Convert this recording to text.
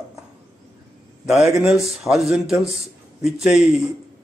Diagonals, horizontals, which I